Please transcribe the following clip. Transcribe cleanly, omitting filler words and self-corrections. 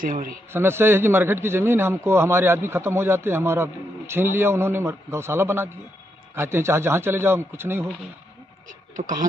हो रही समस्या यह है कि मरघट की ज़मीन हमको, हमारे आदमी ख़त्म हो जाते हैं, हमारा छीन लिया उन्होंने, गौशाला बना दिया। कहते हैं चाहे जहाँ चले जाओ, कुछ नहीं होगा। तो कहाँ?